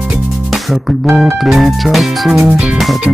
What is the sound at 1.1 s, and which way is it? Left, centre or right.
Music, centre.